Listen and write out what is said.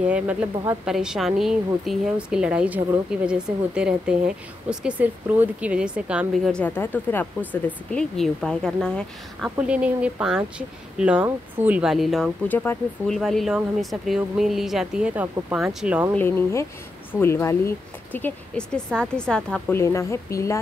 है, मतलब बहुत परेशानी होती है, उसकी लड़ाई झगड़ों की वजह से होते रहते हैं, उसके सिर्फ क्रोध की वजह से काम बिगड़ जाता है, तो फिर आपको उस सदस्य के लिए ये उपाय करना है। आपको लेने होंगे 5 लौंग, फूल वाली लौंग। पूजा पाठ में फूल वाली लौंग हमेशा प्रयोग में ली जाती है, तो आपको 5 लौंग लेनी है फूल वाली, ठीक है। इसके साथ ही साथ आपको लेना है पीला।